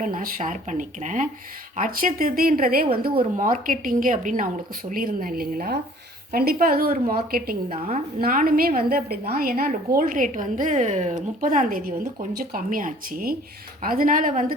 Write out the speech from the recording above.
நான் ஷேர் பண்ணிக்கிறேன். அட்சய திருதின்றதே வந்து ஒரு மார்க்கெட்டிங்கு அப்படின்னு நான் உங்களுக்கு சொல்லியிருந்தேன் இல்லைங்களா? கண்டிப்பாக அது ஒரு மார்க்கெட்டிங் தான். நானுமே வந்து அப்படி தான். ஏன்னா கோல்டு ரேட் வந்து 30ஆம் தேதி வந்து கொஞ்சம் கம்மியாச்சு. அதனால வந்து.